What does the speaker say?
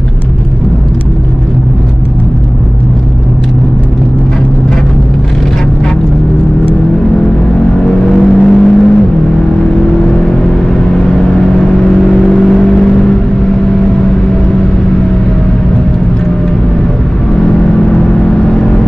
(no speech)